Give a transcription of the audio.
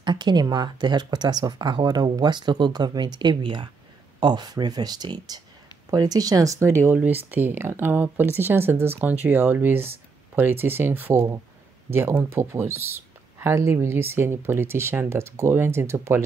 Akinima, the headquarters of Ahoada West Local Government Area of River State. Politicians know they always stay. Our politicians in this country are always politicking for their own purpose. Hardly will you see any politician that went into